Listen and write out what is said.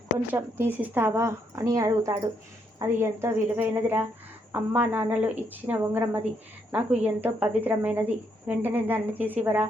కొంచెం తీసిస్తావా అని అడుగుతాడు. అది ఎంతో విలువైనదిరా, అమ్మా నాన్నలు ఇచ్చిన ఉంగరం అది, నాకు ఎంతో పవిత్రమైనది, వెంటనే దాన్ని తీసివరా.